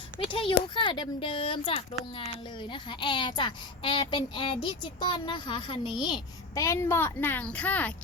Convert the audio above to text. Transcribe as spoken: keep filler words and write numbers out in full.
วิทยุค่ะเดิมๆจากโรงงานเลยนะคะแอร์จ้ะแอร์เป็นแอร์ดิจิตอลนะคะคันนี้เป็นเบาะหนังค่ะ